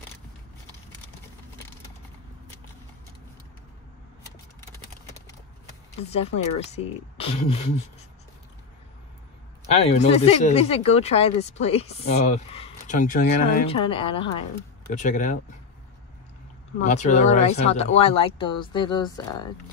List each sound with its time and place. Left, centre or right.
6.0 s speech: centre
9.8 s speech: centre
16.8 s speech: left